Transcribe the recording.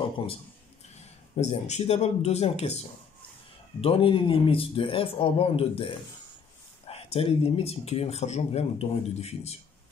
Comme ça. مزيان، نمشي دابا لل deuxième question. Donner les limites de f aux bornes de df. حتى les limites يمكن لي نخرجهم غير من ال domaine de définition.